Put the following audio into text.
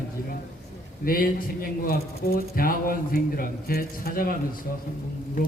매일 챙긴 것 같고 대학원생들한테 찾아가면서 한번 물어.